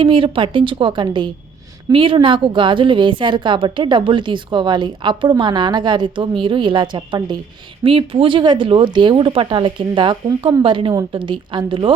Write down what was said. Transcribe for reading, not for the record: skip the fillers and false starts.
మీరు పట్టించుకోకండి. మీరు నాకు గాజులు వేశారు కాబట్టి డబ్బులు తీసుకోవాలి. అప్పుడు మా నాన్నగారితో మీరు ఇలా చెప్పండి, మీ పూజ గదిలో దేవుడి పటాల కింద కుంకుమ భరిణి ఉంటుంది. అందులో